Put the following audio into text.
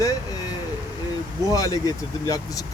Bu hale getirdim. Yaklaşık